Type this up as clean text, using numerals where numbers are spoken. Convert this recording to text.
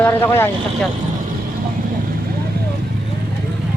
Rito kuya, yung sakyan.